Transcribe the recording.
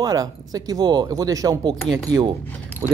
Agora, isso aqui eu vou deixar um pouquinho aqui o